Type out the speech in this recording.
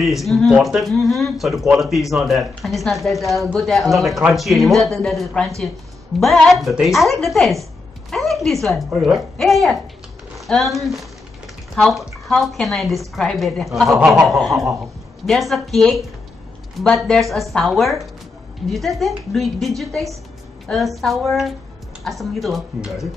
Is imported, so the quality is not that. And it's not that good ya. Not that crunchy anymore. Not that crunchy. But The taste? I like the taste. I like this one. Oh, you like? Yeah. How can I describe it? How can There's a kick, but there's a sour. Did you taste it? Did you taste a sour asam gitu loh? Enggak sih.